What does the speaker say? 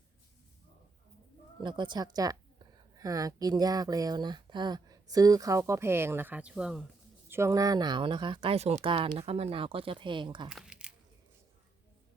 แล้วก็ชักจะ หากินยากแล้วนะ ถ้าซื้อเขาก็แพงนะคะ ช่วงหน้าหนาวนะคะ ใกล้สงกรานต์นะคะมะนาวก็จะแพงค่ะ